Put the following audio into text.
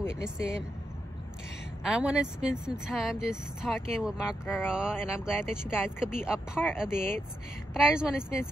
Witness it. I want to spend some time just talking with my girl, and I'm glad that you guys could be a part of it. But I just want to spend